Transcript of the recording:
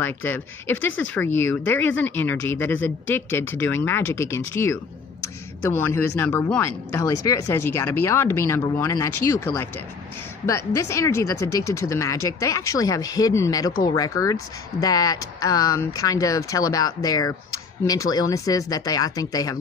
Collective, if this is for you, there is an energy that is addicted to doing magic against you. The one who is number one. The Holy Spirit says you got to be odd to be number one, and that's you, collective. But this energy that's addicted to the magic, they actually have hidden medical records that kind of tell about their mental illnesses that I think they have.